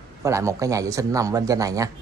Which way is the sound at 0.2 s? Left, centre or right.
Centre.